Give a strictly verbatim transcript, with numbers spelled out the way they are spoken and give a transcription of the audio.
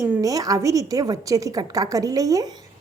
સિંગને આવી રીતે વચ્ચેથી કટકા કરી લઈએ.